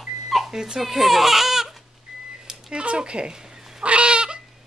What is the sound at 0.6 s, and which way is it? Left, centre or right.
Speech, centre.